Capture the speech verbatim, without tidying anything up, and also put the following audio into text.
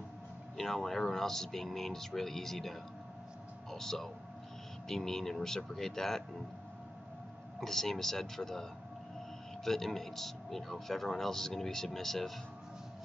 You know, when everyone else is being mean, it's really easy to also be mean and reciprocate that. And the same is said for the for the inmates. You know, if everyone else is gonna be submissive,